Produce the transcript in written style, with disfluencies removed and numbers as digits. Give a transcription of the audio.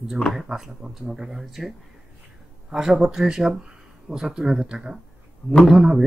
যোগ হয়ে 5,55,000 টাকা হয়েছে। আসবাবপত্র হিসাব 75,000 টাকা। মূলধন হবে।